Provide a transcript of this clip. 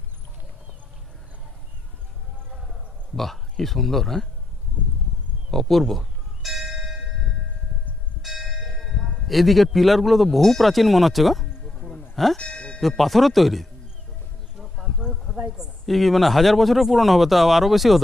বাহ, কি সুন্দর, হ্যাঁ, অপূর্ব। এইদিকের পিলারগুলো তো বহু প্রাচীন মনে হচ্ছে গো। হ্যাঁ, এ পাথরের তৈরি, এই মানে হাজার বছরের পুরনো হবে, তা আরও বেশি হতে।